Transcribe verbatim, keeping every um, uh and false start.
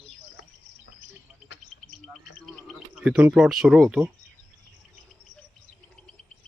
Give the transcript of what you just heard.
इथून प्लॉट सुरू होतो.